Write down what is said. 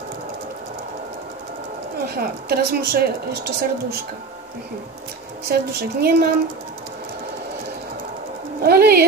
Aha, teraz muszę jeszcze serduszka. Serduszek nie mam. Ale